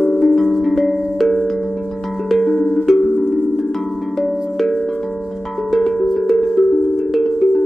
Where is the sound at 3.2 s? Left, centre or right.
Left.